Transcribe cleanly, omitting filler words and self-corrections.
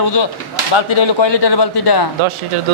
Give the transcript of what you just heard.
বালতিটা হলো কয় লিটারের বালতিটা? 10 লিটার দুধ।